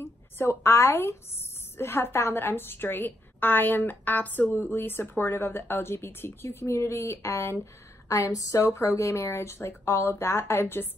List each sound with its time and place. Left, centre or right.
0.0 s a woman's voice: left
8.1 s speech: left